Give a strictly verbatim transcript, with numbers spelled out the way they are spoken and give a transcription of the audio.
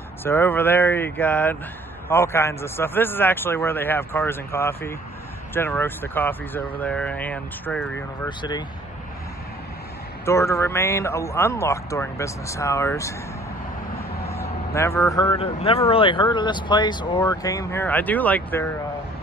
So over there you got all kinds of stuff. This is actually where they have Cars and Coffee. Generoasta Coffee's over there, and Strayer University. Door to remain unlocked during business hours. Never heard, of, never really heard of this place or came here. I do like their uh,